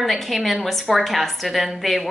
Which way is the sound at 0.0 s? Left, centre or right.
Centre.